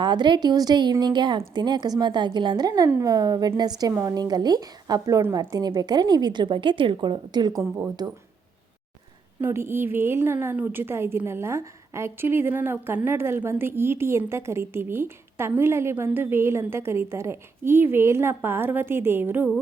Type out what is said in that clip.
ಆದರೆ ಟ್ಯೂಸ್ಡೇ ಈವ್ನಿಂಗೇ ಹಾಕ್ತೀನಿ. ಅಕಸ್ಮಾತ್ ಆಗಿಲ್ಲ ಅಂದರೆ ನಾನು ವೆಡ್ನೆಸ್ಡೇ ಮಾರ್ನಿಂಗಲ್ಲಿ ಅಪ್ಲೋಡ್ ಮಾಡ್ತೀನಿ. ಬೇಕಾದ್ರೆ ನೀವು ಇದ್ರ ಬಗ್ಗೆ ತಿಳ್ಕೊಬೋದು. ನೋಡಿ, ಈ ವೇಲ್ನ ನಾನು ಉಜ್ಜುತ್ತಾ ಇದ್ದೀನಲ್ಲ, ಆ್ಯಕ್ಚುಲಿ ಇದನ್ನು ನಾವು ಕನ್ನಡದಲ್ಲಿ ಬಂದು ಈಟಿ ಅಂತ ಕರಿತೀವಿ, ತಮಿಳಲ್ಲಿ ಬಂದು ವೇಲ್ ಅಂತ ಕರೀತಾರೆ. ಈ ವೇಲ್ನ ಪಾರ್ವತಿ ದೇವರು.